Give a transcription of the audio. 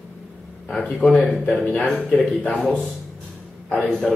Aquí con el terminal que le quitamos al interruptor.